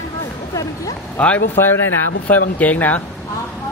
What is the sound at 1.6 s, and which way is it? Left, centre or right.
Speech, left.